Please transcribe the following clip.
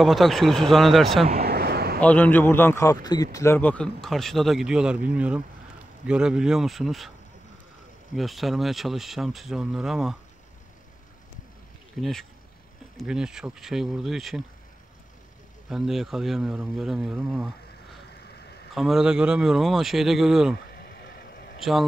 Karabatak sürüsü zannedersem az önce buradan kalktı gittiler. Bakın karşıda da gidiyorlar, bilmiyorum. Görebiliyor musunuz? Göstermeye çalışacağım size onları ama güneş çok şey vurduğu için ben de yakalayamıyorum, göremiyorum ama kamerada göremiyorum ama şeyde görüyorum. Canlı.